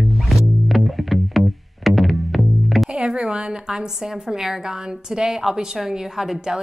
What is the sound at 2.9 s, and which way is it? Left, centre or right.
A woman's voice, centre.